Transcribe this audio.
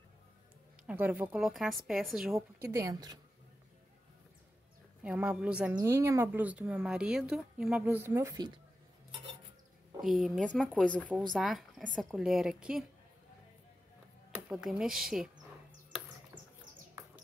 Agora, eu vou colocar as peças de roupa aqui dentro. É uma blusa minha, uma blusa do meu marido e uma blusa do meu filho. E mesma coisa, eu vou usar essa colher aqui pra poder mexer.